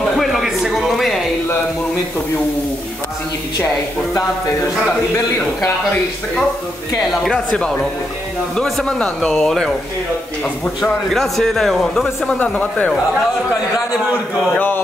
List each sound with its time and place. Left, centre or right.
0.2 s a sound: centre
7.1 s a man's voice: centre
11.1 s a man's voice: centre
12.4 s speech: left